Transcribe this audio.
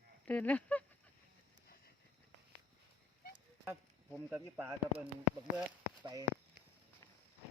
ตื่นแล้ว ผมกับยี่ป๋ากับเป็นบักเบิดไป